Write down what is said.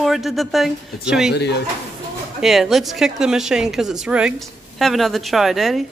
It did the thing. It's on video. Yeah, let's kick the machine because it's rigged. Have another try, Daddy.